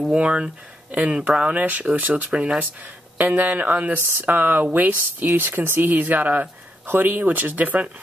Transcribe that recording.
Worn and brownish, which looks pretty nice. And then on this waist, you can see he's got a hoodie, which is different.